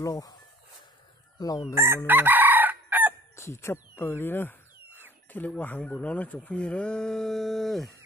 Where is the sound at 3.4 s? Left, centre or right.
Centre.